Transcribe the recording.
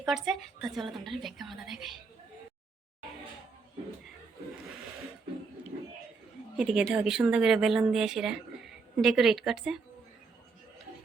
করছে। তো চলো তোমরা ব্যাক ক্যামেরা দেখাই। এদিকে দেখো কি সুন্দর করে বেলুন দিয়ে সেরা ডেকোরেট করছে।